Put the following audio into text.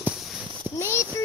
May